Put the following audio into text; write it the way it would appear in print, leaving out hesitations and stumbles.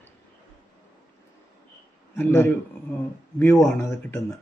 നല്ലൊരു വ്യൂ ആണ് അത് കിട്ടുന്നത്.